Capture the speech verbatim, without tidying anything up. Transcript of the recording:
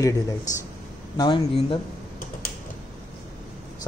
L E D lights. Now I am giving the